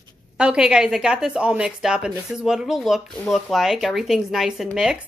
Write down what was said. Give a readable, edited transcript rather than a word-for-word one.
Okay guys, I got this all mixed up and this is what it'll look like. Everything's nice and mixed.